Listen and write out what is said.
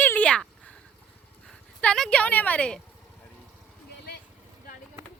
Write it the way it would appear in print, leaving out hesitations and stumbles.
लिया तनुक घेऊन ये मारे.